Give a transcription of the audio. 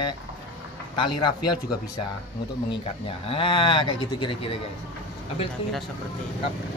Tali rafia juga bisa untuk mengikatnya. Nah, kayak gitu kira-kira guys. Ambil kira-kira seperti ini.